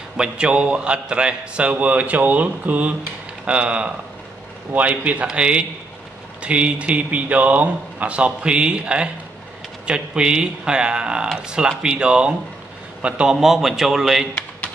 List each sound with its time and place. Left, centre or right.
0.2 s a man's voice: centre
13.3 s a man's voice: centre